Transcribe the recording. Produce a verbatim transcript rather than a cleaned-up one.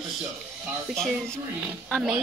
Which is amazing.